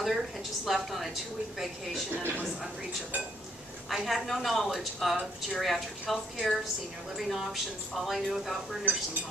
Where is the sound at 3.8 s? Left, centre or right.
Centre.